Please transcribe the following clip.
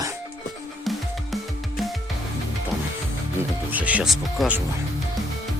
Там не дуже, зараз покажу.